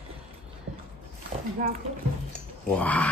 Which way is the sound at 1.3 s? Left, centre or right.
Centre.